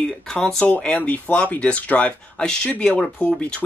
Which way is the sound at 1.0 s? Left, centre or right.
Left.